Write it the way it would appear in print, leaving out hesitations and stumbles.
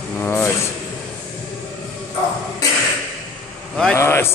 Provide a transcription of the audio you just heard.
Nice. Nice.